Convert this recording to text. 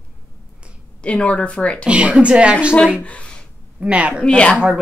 In order for it to work. To actually matter. Yeah. That's a hard